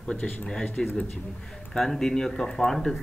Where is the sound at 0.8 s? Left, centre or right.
Centre.